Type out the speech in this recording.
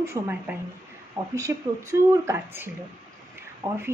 সময় পাইনি, অফিসে প্রচুর কাজ ছিল। অফিস।